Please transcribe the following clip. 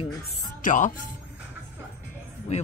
Stuff. We